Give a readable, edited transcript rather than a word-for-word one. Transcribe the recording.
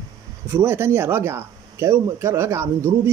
وفي رواية تانية رجع كيوم رجع من ذنوبه.